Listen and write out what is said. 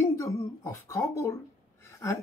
Kingdom of Kabul and